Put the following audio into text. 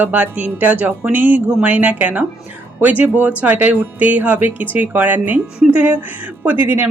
বা 3টা যখনই ঘুমাই না কেন, ওই যে ভোর 6টায় উঠতেই হবে, কিছুই করার নেই। তো প্রতিদিনের।